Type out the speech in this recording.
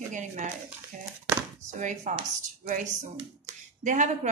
You're getting married, okay? So very fast, very soon. They have a